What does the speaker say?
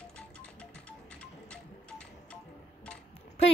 Pretty.